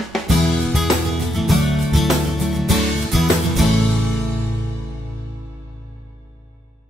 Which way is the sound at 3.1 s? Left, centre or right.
Centre.